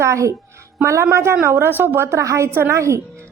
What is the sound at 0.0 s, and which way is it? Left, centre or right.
A woman's voice, right.